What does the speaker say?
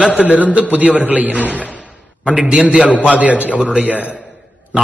களத்திலிருந்து புதியவர்களை இணையுங்க. பண்டிட் தீன்தயாள் உபாத்யாயஜி அவருடைய.